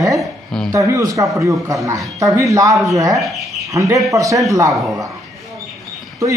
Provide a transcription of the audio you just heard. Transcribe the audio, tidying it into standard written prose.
है तभी उसका प्रयोग करना है, तभी लाभ जो है 100% लाभ होगा। तो।